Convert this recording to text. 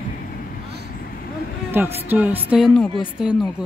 Так, Стояногло, Стояногло.